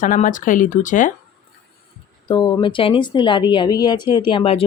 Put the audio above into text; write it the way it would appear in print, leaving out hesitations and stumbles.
મહેસાણામાં જ ખાઈ લીધું છે. તો અમે ચાઇનીઝની લારી આવી ગયા છે, ત્યાં બાજુ.